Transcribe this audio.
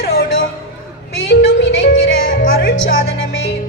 ரோடும் மீண்டும் இணைக்கிற அருள் சாதனமே.